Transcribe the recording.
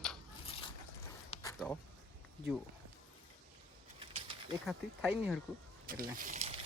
તો જુઓ, એક હાથથી થાય નહીં હરખું એટલે.